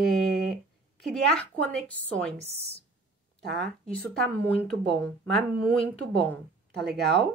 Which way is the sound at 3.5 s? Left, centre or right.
Centre.